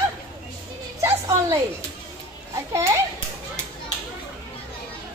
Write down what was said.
Just only. Okay?